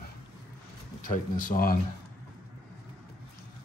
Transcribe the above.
Tighten this on.